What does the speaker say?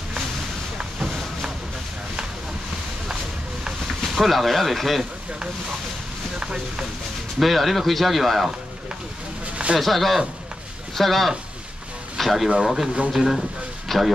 阁六个还袂开，袂啦，你欲开车入来啊？欸，帅哥，帅哥，徛入来，我跟你讲真的，徛入。